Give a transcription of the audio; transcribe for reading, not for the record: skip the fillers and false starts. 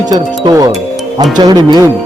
Furniture store आमच्याकडे मिळेल.